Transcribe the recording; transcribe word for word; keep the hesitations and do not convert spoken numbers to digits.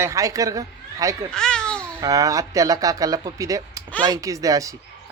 हाय कर ग, हाय कर. हा, आत्याला काकाला पप्पी दे, फ्लाइंग किस दे अशी.